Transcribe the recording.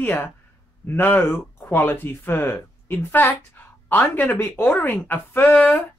Here, no quality fur. In fact, I'm going to be ordering a fur.